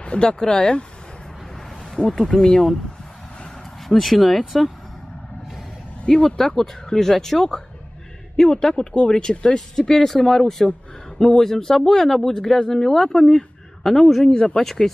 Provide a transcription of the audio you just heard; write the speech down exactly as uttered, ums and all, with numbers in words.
До края. Вот тут у меня он начинается. И вот так вот лежачок. И вот так вот ковричек. То есть теперь, если Марусю мы возим с собой, она будет с грязными лапами, она уже не запачкает.